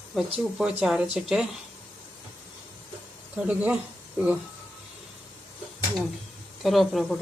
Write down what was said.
வச்சு உப்பு வச்சு அரைச்சிட்டு கடுகு, கருவேப்பிலை போட்டு.